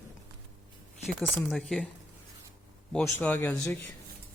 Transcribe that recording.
İki kısımdaki boşluğa gelecek.